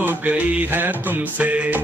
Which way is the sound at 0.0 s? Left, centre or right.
Right.